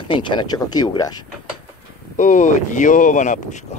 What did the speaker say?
Nincsenek, csak a kiugrás. Úgy, jó van a puska.